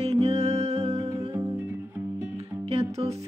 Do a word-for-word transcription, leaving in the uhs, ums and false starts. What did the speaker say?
Seigneur. Bientôt.